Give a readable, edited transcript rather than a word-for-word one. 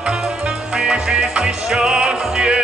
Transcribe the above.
При жизни счастье.